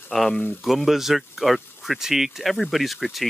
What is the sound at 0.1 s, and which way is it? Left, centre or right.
Speech, centre.